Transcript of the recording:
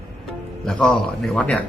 แล้วก็ในวัดเนี่ย